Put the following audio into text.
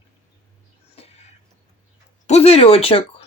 Пузирьочок.